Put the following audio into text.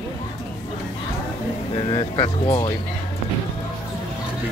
And there's Pasquale.